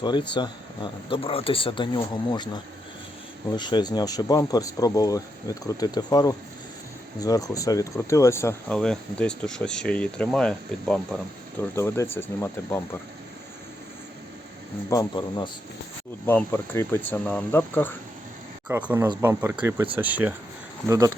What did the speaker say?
Твориться. Добратися до нього можна, лише знявши бампер. Спробували відкрутити фару. Зверху все відкрутилося, але десь тут щось ще її тримає під бампером, тож доведеться знімати бампер. Бампер у нас тут, бампер кріпиться на андапках. У нас бампер кріпиться ще додатково.